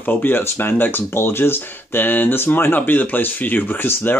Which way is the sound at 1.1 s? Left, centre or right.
Left.